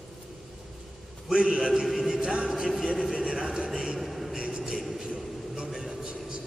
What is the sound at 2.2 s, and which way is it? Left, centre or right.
A man's voice, right.